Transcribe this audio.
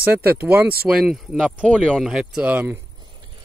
Said that once when Napoleon had